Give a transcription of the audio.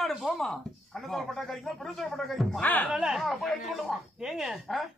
போமா. அன்னத்தோட பட்டா கறிக்குமா, பெருசோட பட்டா கறிக்குமா? அதனால போய் எடுத்து கொண்டு வா. ஏங்க? ஆ?